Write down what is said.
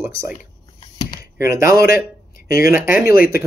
Looks like. You're going to download it, and you're going to emulate the